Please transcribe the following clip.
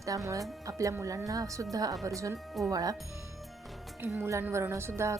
त्यामुळे आपल्या मुलांनासुद्धा आवर्जून ओवाळा. मुलांवरनंसुद्धा.